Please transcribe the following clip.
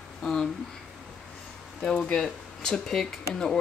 They will get to pick in the order.